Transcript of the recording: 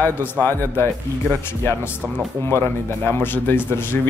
Do znanja da je igrač jednostavno umoran i da ne može da izdrži.